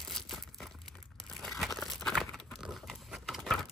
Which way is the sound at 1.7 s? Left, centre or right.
Centre.